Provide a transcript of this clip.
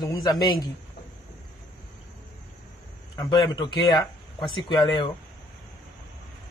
Zungumza mengi ambayo yametokea kwa siku ya leo.